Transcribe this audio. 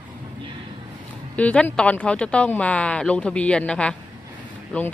คือขั้นตอนเขาจะต้องมาลงทะเบียนนะคะ ลง